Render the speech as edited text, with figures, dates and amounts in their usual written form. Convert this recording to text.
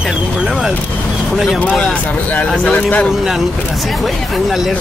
Algún problema, una llamada anónima, así fue una alerta.